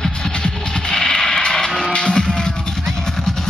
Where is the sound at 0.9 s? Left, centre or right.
Centre.